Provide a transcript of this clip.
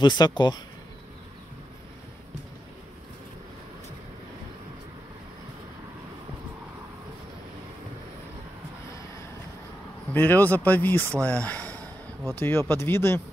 Высоко. Береза повислая. Вот ее подвиды.